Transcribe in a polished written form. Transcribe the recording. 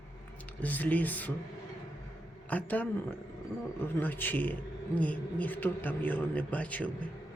З лісу. А там, ну, вночі ні, ніхто там його не бачив би.